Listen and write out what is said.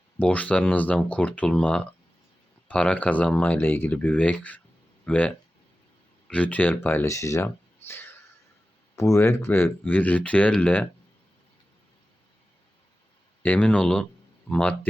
Borçlarınızdan kurtulma, para kazanma ile ilgili bir vefk ve ritüel paylaşacağım. Bu vefk ve ritüelle emin olun maddi